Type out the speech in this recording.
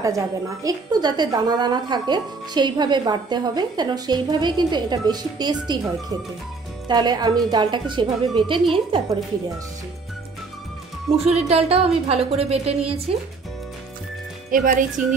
যাবে না, একটু যাতে দানা দানা থাকে সেইভাবে বাটতে হবে, কেন সেইভাবেই কিন্তু এটা বেশি টেস্টি হয় খেতে। তাহলে আমি ডালটাকে সেভাবে বেটে নিয়ে তারপরে ফিরে আসছি। মুসুরির ডালটাও আমি ভালো করে বেটে নিয়েছি। এবার এই চিংড়ি